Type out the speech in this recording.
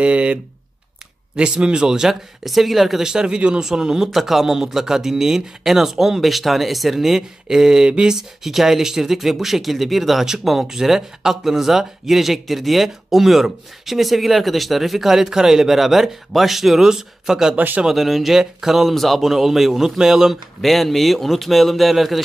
Resmimiz olacak. Sevgili arkadaşlar, videonun sonunu mutlaka ama mutlaka dinleyin. En az 15 tane eserini biz hikayeleştirdik ve bu şekilde bir daha çıkmamak üzere aklınıza girecektir diye umuyorum. Şimdi sevgili arkadaşlar, Refik Halit Kara ile beraber başlıyoruz. Fakat başlamadan önce kanalımıza abone olmayı unutmayalım. Beğenmeyi unutmayalım değerli arkadaşlar.